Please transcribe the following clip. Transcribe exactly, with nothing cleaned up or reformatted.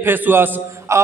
Face wash.